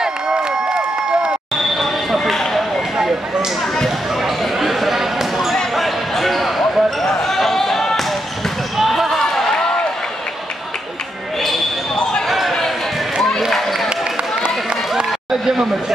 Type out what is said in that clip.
Give him a